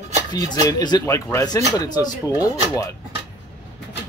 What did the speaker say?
Feeds in. Is it like resin, but it's a spool or what?